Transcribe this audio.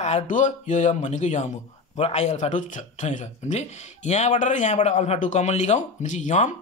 R2 हो, यो यम भनेको यम हो, I alpha two छैन छ। भनेपछि यहाँबाट र यहाँबाट alpha two common लिगाउँ, भनेपछि यम।